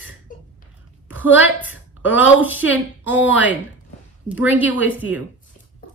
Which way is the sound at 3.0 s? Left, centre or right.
Centre.